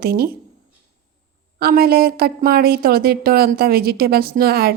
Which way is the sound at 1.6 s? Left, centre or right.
Right.